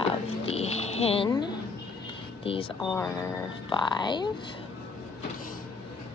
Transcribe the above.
Have the hen. These are 5.